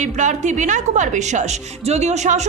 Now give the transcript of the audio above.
প্রার্থী বিনয় কুমার বিশ্বাস। যদিও শাসক